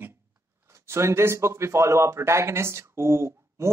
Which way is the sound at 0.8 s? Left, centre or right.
Right.